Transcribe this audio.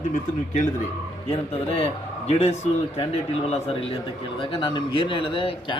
ಮಿತ್ರ, ನೀವು ಕೇಳಿದ್ರಿ ಏನಂತಂದರೆ JDS candidate ಇಲ್ವಲ್ಲ ಸರ್ ಇಲ್ಲಿ ಅಂತ ಕೇಳಿದಾಗ ನಾನು ನಿಮ್ಗೆ ಏನು ಹೇಳಿದೆ?